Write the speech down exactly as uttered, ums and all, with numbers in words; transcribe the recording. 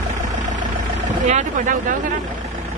එයාට පොඩ්ඩක් උදව් කරන්න.